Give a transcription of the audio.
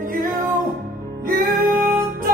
You.